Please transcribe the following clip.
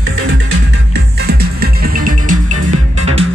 (no speech)